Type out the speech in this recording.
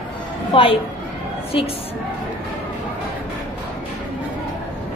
5, 6.